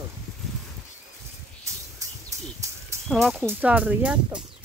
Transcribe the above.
हवा खूब चाल रही है आज तो।